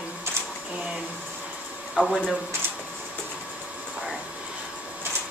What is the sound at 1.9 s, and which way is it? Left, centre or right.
Speech, centre.